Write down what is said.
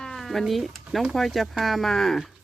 วันนี้น้องพลอยจะพามา